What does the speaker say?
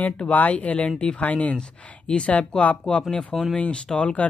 By L&T finance. इस app को आपको अपने फ़ोन में इंस्टॉल कर।